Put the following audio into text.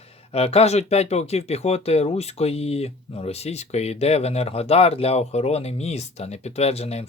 Кажуть, 5 полків піхоти руської, ну, російської йде в Енергодар для охорони міста. Непідтверджена.